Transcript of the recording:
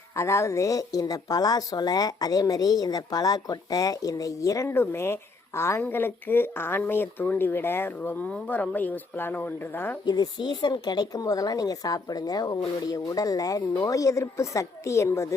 அதாவது இந்த பலா சொலை, அதே மாதிரி இந்த பலா கொட்டை, இந்த இரண்டுமே ஆண்களுக்கு ஆண்மையை தூண்டிவிட ரொம்ப ரொம்ப யூஸ்ஃபுல்லான ஒன்று தான். இது சீசன் கிடைக்கும் போதெல்லாம் நீங்கள் சாப்பிடுங்க. உங்களுடைய உடலில் நோய் எதிர்ப்பு சக்தி என்பது